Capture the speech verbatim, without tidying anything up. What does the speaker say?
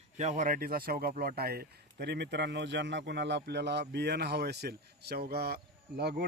ह्या व्हरायटीचा शेवगा प्लॉट आहे. तरी मित्रांनो, ज्यांना कोणाला आपल्याला बियाणं हवं असेल, शेवगा लागवड.